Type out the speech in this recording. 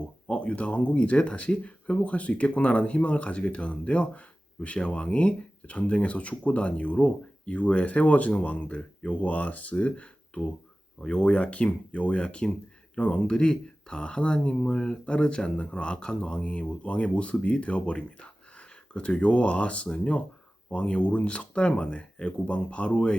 유다 왕국이 이제 다시 회복할 수 있겠구나라는 희망을 가지게 되었는데요. 요시야 왕이 전쟁에서 죽고 난 이후로 이후에 세워지는 왕들, 여호아하스, 또 여호야김, 여호야긴 이런 왕들이 다 하나님을 따르지 않는 그런 악한 왕의 모습이 되어버립니다. 그래서 여호아하스는요, 왕이 오른 지 석 달 만에 애굽 왕 바로의